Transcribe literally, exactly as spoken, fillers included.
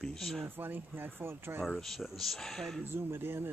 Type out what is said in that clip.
Isn't that funny? I try to, Artist says. Try to zoom it in.